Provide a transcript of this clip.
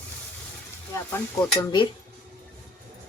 हे आपण कोथिंबीर.